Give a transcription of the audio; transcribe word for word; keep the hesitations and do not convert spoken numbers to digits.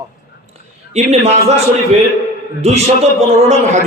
ইবনে মাজা শরীফের দুইশত পনেরো নং হাদিস।